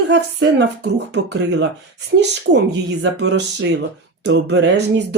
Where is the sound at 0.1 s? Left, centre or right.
Right.